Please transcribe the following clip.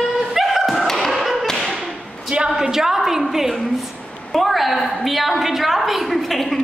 Bianca dropping things. More of Bianca dropping things.